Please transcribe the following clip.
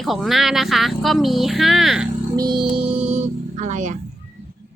ของนาคนะคะ ก็มี5มี อะไรอะ